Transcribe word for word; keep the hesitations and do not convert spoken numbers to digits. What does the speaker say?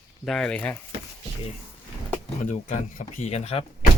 ได้เลยฮะโอเค มาดูการขับขี่กันครับ